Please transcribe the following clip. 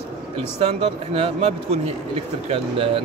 ال standard إحنا ما بتكون هي electrical.